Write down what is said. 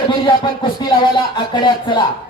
बिरजे, आपण कुस्ती लावायला आकड्यात चला.